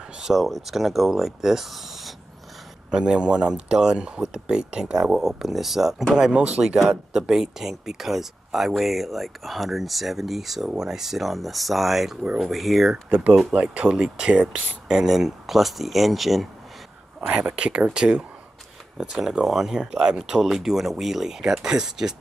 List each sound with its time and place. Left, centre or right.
0.2 s speech: centre
2.9 s speech: centre
12.9 s speech: right; by 16.4 s centre
17.5 s speech: centre